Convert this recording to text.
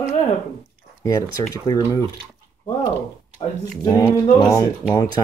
How did that happen? He had it surgically removed. Wow. I just didn't even notice it. Long time.